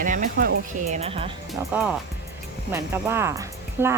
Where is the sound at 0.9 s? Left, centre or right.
Right.